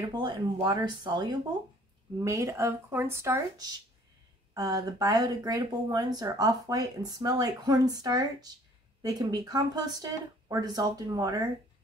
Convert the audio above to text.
And water soluble, made of cornstarch. The biodegradable ones are off-white and smell like cornstarch. They can be composted or dissolved in water.